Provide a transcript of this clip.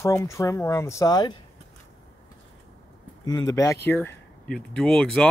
Chrome trim around the side. And then the back here, you have the dual exhaust.